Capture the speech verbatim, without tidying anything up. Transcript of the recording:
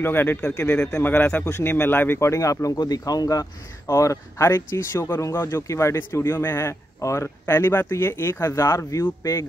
लोग एडिट करके दे देते हैं, मगर ऐसा कुछ नहीं। मैं लाइव रिकॉर्डिंग आप लोगों को दिखाऊंगा और हर एक चीज़ शो करूंगा जो कि Y D studio में है। और पहली बात तो ये एक हज़ार व्यू पे।